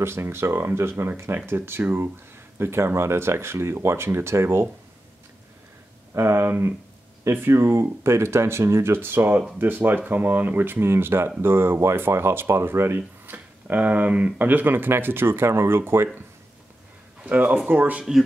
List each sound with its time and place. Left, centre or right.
0.0 s speech: right
6.1 s speech: right
17.2 s speech: centre